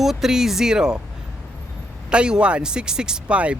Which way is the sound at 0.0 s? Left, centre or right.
Centre.